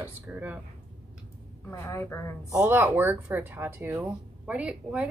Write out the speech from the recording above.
Screwed up. My eye burns. All that work for a tattoo. Why do